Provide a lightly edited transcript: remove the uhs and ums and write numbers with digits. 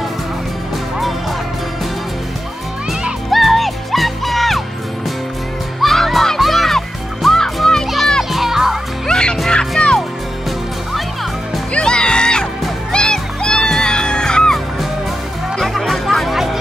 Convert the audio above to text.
Zoe, check it! Oh my God! Oh my God! Run, Rocco!